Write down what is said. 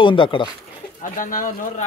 ఉంది అక్కడ.